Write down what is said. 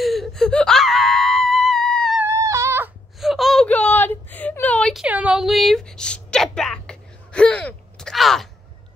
Ah! Oh God! No, I cannot leave. Step back. Ah!